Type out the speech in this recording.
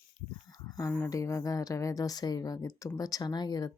ನೋಡಿ, ಇವಾಗ ರವೆ ದೋಸೆ ಇವಾಗ ತುಂಬ ಚೆನ್ನಾಗಿರುತ್ತೆ.